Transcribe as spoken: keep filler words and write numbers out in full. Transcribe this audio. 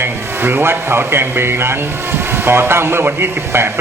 ง หรือวัดเขาแจงเบงนั้น ก่อตั้งเมื่อวันที่ สิบแปด